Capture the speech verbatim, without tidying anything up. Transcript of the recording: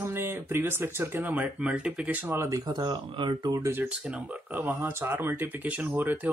हमने previous lecture के अंदर मल्टीप्लिकेशन वाला देखा था टू डिजिट्स के नंबर का, वहां चार मल्टीप्लिकेशन हो रहे थे।